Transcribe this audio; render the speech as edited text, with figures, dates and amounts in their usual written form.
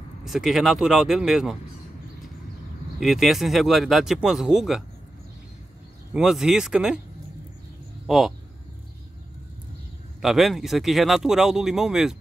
Isso aqui já é natural dele mesmo, ó. Ele tem essa irregularidade, tipo umas rugas, umas riscas, né? Ó. Tá vendo? Isso aqui já é natural do limão mesmo.